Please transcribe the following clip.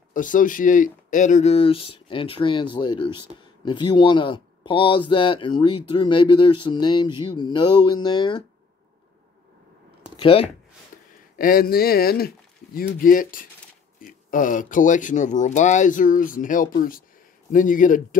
Associate editors and translators. And if you want to pause that and read through, maybe there's some names you know in there. Okay. And then you get a collection of revisers and helpers. And then you get a